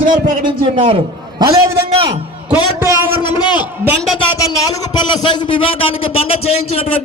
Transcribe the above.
గారు ప్రకటించి ఉన్నారు. అదేవిధంగా కోర్టు ఆవరణంలో బండదాత 4 పళ్ళ సైజు విభాగానికి బండ చేయించినటువంటి.